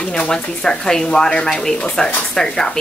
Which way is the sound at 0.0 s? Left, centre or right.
Centre.